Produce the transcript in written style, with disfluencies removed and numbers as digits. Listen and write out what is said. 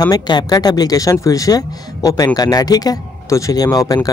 हमें CapCut application फिर से ओपन करना है, ठीक है। तो चलिए मैं ओपन कर।